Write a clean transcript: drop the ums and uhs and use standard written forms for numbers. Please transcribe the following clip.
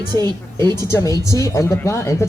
H.H_ enter.